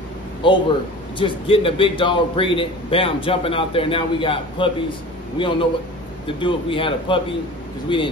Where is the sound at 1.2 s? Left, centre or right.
Centre.